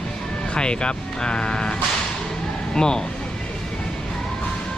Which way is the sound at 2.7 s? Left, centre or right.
Centre.